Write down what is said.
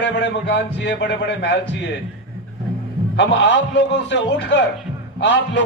बड़े बड़े मकान चाहिए, बड़े बड़े महल चाहिए। हम आप लोगों से उठकर आप लोग।